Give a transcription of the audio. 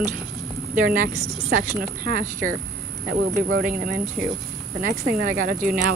Their next section of pasture that we'll be roading them into. The next thing that I gotta do now